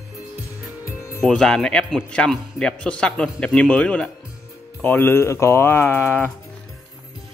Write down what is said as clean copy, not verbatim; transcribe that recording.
Bộ dàn F100 đẹp xuất sắc luôn, đẹp như mới luôn ạ. Có.